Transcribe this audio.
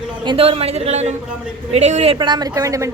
எந்த ஒரு மனிதர்களாலும் இடையூறு ஏற்படாமல் இருக்க வேண்டும்.